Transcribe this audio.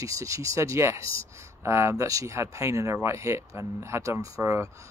She said yes, that she had pain in her right hip and had done for